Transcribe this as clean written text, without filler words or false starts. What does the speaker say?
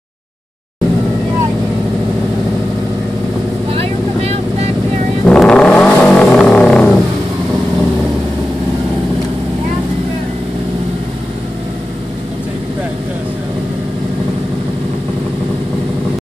Yeah, I did. Fire come out back there, Anthony? That's good. I'll take it back dust out there.